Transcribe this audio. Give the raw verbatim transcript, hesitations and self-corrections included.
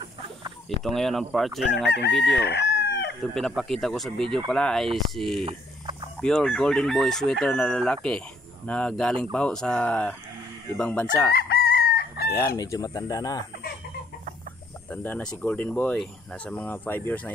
Ito ngayon ang part three ng ating video. Itong pinapakita ko sa video pala ay si Pure Golden Boy Sweater na lalaki na galing pa ho sa ibang bansa. Ayan, medyo matanda na. Matanda na si Golden Boy. Nasa mga five years na.